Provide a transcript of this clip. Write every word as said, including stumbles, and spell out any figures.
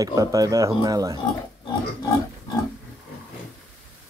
Papai vai arrumar lá.